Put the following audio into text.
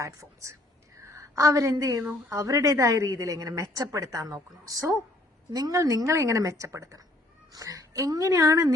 Platforms. അവരെന്ത് ചെയ്യുന്നു? അവരുടേതായ രീതിയിൽ എങ്ങനെ മെച്ചപ്പെടുത്താൻ നോക്കണം. സോ നിങ്ങൾ നിങ്ങളെ എങ്ങനെ മെച്ചപ്പെടുത്തണം, എങ്ങനെയാണ്?